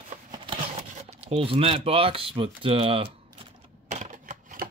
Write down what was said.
Holes in that box, but